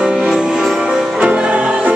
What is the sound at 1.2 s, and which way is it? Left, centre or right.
Music, right.